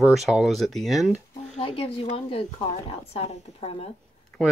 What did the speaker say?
Reverse holos at the end. Well, that gives you one good card outside of the promo.